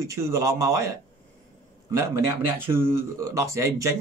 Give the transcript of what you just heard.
ឈឺកន្លងមកហើយណា ម្នាក់ម្នាក់ឈឺដោះស្រាយមិនចេញ។